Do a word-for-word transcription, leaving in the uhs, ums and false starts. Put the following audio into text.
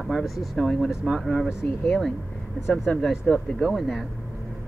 Marvelously snowing, when it's marvelously hailing, and sometimes I still have to go in that.